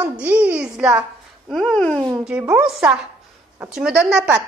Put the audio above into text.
Là. C'est bon ça. Alors, tu me donnes la pâte.